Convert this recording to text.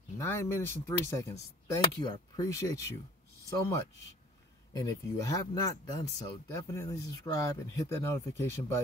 9 minutes and 3 seconds. Thank you. I appreciate you so much. And if you have not done so, definitely subscribe and hit that notification button.